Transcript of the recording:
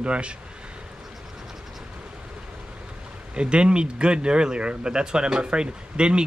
Rush. It did me good earlier, but that's what I'm afraid. Did me